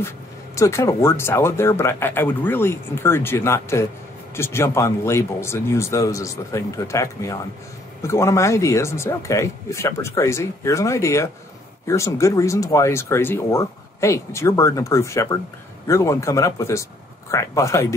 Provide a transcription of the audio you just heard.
It's a kind of a word salad there, but I would really encourage you not to just jump on labels and use those as the thing to attack me on. Look at one of my ideas and say, okay, if Shepard's crazy, here's an idea. Here's some good reasons why he's crazy, or, hey, it's your burden of proof, Shepard. You're the one coming up with this crackpot idea.